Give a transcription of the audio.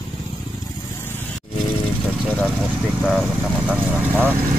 Di jajaran Muspika Kecamatan Ngrampal.